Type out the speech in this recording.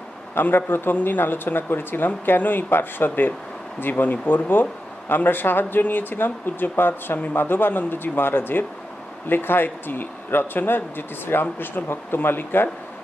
আমরা প্রথম দিন আলোচনা করেছিলাম কেন এই পার্ষদের জীবনী পড়ব। আমরা সাহায্য নিয়েছিলাম পূজ্যপাদ স্বামী মাধবানন্দজি মহারাজের লেখা একটি রচনা, যেটি শ্রীরামকৃষ্ণ ভক্ত মালিকার।